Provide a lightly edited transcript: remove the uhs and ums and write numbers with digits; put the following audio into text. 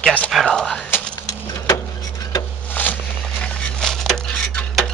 Gas pedal.